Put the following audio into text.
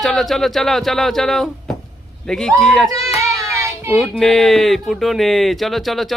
চলো চলো চালাও চালাও চালাও, দেখি কি আছে। পুট নেই, পুটও নেই। চলো চলো।